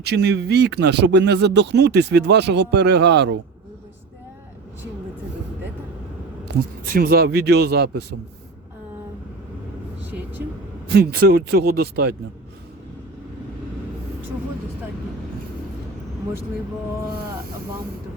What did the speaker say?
Відчинив вікна, щоб не задохнутись від вашого перегару. Вибачте, чим ви це доведете? Цим відеозаписом. А, ще чим? Цього достатньо. Чого достатньо? Можливо, вам.